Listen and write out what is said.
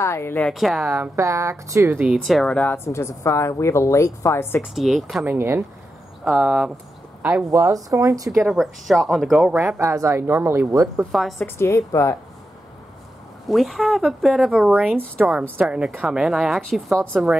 Welcome back to the Terradot 5. We have a late 568 coming in. I was going to get a shot on the go ramp as I normally would with 568, but we have a bit of a rainstorm starting to come in. I actually felt some rain.